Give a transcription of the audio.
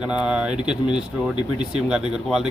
Education minister, deputy CM గారి దగ్గరకు వాళ్ళ.